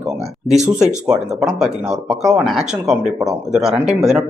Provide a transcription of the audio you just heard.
தி suicide squad இந்த படம் பார்த்தீங்கன்னா ஒரு பக்காவான ஆக்ஷன் காமெடி படம். இதோட ரன் டைம் பார்த்தீங்கன்னா.